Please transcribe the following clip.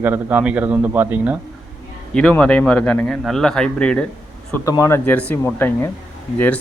காமிக்கிறது வந்து பார்த்திங்கன்னா இதுவும் அதே மாதிரி தானுங்க. நல்ல ஹைப்ரிடு சுத்தமான ஜெர்சி முட்டைங்க. ஜெர்சி.